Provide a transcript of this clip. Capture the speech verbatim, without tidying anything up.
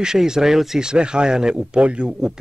Više Izraelci sve hajane u polju u.